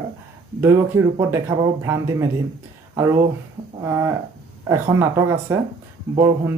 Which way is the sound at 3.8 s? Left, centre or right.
Centre.